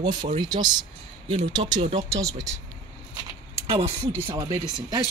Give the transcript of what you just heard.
For it, just talk to your doctors, but our food is our medicine. That's